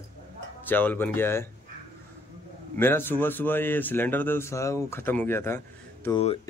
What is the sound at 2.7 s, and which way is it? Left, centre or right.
Speech, centre.